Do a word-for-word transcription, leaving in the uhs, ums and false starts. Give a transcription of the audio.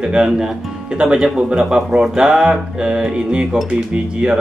Kan ya. Kita banyak beberapa produk, eh, ini kopi biji.